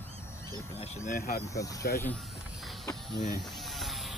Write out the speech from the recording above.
Information there, hardened concentration. Yeah.